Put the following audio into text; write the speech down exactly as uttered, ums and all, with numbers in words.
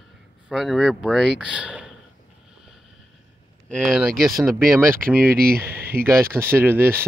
Front and rear brakes. And I guess in the B M X community, you guys consider this